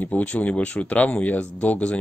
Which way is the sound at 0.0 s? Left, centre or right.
Left.